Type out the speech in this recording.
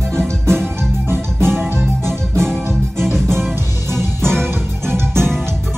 (no speech)